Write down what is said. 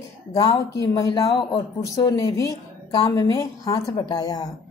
गांव की महिलाओं और पुरुषों ने भी काम में हाथ बटाया।